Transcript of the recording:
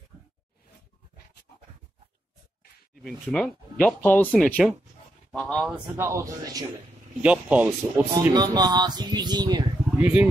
Bin tümən. Yap pahalısı neçə? Bahalısı da 32 min. Yap pahalısı 32 bin tümən. Ondan bahası 120 min. 120.